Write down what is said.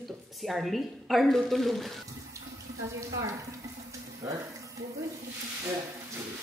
Si Arlie? Arlo tulog. How's your car? Car? All good? Yeah.